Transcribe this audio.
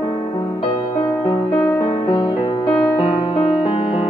(no speech)